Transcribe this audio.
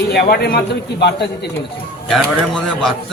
এই অ্যাওয়ার্ডের মাধ্যমে কি বার্তা দিতে চলেছে? অ্যাওয়ার্ডের মধ্যে বার্তা।